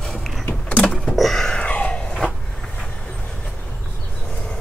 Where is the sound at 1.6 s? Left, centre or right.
Left.